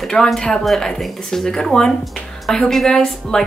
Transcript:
The drawing tablet, I think this is a good one. I hope you guys liked